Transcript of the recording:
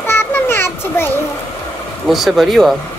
पापा मैं आपसे बड़ी हूँ। मुझसे बड़ी हो आप?